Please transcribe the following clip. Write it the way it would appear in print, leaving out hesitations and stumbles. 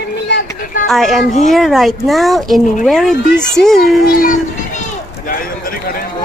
I am here right now in Werribee Zoo.